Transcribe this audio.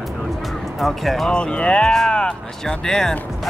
Okay. Oh yeah. Nice job, Dan.